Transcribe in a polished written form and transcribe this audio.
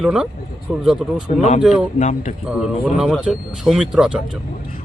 না, খুব যতটুকু শুনলাম যে নামটা কি? ওর নাম হচ্ছে সৌমিত্র আচার্য।